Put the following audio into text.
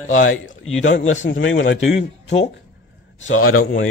Like, you don't listen to me when I do talk, so I don't want